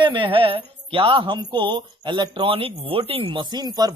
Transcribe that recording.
में है, क्या हमको electronic voting machine पर।